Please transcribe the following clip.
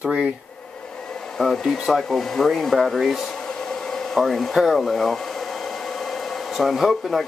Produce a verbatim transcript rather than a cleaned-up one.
Three uh, deep cycle marine batteries are in parallel. So I'm hoping I